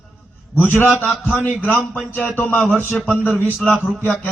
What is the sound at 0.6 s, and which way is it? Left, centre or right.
Speech, left.